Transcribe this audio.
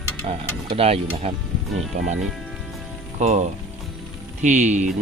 มันก็ได้อยู่นะครับ นี่ประมาณนี้ ก็ ที่